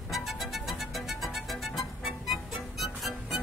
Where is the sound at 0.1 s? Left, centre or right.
Centre.